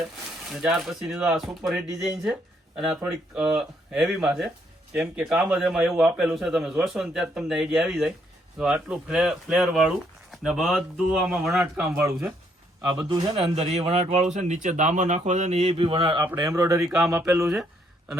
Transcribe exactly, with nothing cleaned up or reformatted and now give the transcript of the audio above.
અને ત્યાર પછીની તો આ super hit design છે અને આ થોડીક હેવીમાં છે, કેમ કે કામ જ એમાં એવું આપેલું છે. તમે જોશો ને ત્યારે તમને આઈડિયા આવી જાય. તો આટલું ફ્લેર વાળું ને બધું આમાં વણાટ કામ વાળું છે. આ બધું છે ને અંદર એ વણાટ વાળું છે ને નીચે દામન નાખો છે ને એ બી વણાટ આપણે એમ્બ્રોઇડરી કામ આપેલું છે. અને.